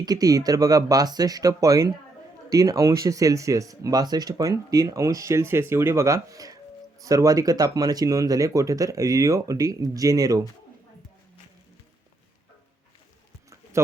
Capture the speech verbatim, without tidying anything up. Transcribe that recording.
किती? तर बघा, बासष्ट पॉईंट तीन अंश सेल्सिअस, बासष्ट पॉईंट तीन अंश सेल्सिअस एवढी बघा सर्वाधिक तापमानाची नोंद झाली आहे. कुठे? तर रिओ डी जेनेरो.